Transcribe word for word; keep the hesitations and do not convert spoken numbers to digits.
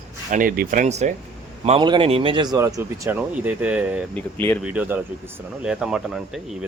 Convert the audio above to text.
అని డిఫరెన్సే. మామూలుగా నేను ఇమేజెస్ ద్వారా చూపించాను, ఇదైతే మీకు క్లియర్ వీడియో ద్వారా చూపిస్తున్నాను. లేత మటన్ అంటే ఈ.